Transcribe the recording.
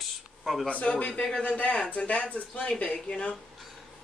Probably like So it'll be bigger than Dad's, and Dad's is plenty big, you know.